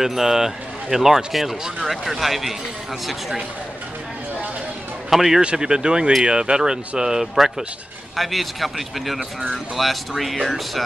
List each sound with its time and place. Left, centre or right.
0.0 s speech: centre
5.1 s speech: centre
5.4 s speech: right
8.2 s speech: centre